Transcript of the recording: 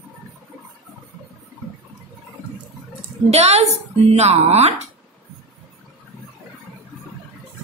Does not.